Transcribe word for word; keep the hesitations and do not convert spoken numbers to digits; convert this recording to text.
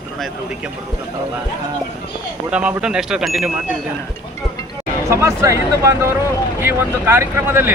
ಋಣ ಇದ್ರೆ ಹುಡುಕ್ಯಂಬರ್ತದಂತಾರಲ್ಲ. ಊಟ ಮಾಡ್ಬಿಟ್ಟು ನೆಕ್ಸ್ಟ್ ಕಂಟಿನ್ಯೂ ಮಾಡ್ತೀವಿ ವಿಡಿಯೋನ. ಸಮಸ್ತ ಹಿಂದೂ ಬಾಂಧವರು ಈ ಒಂದು ಕಾರ್ಯಕ್ರಮದಲ್ಲಿ.